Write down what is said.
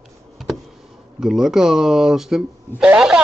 Good luck, Austin.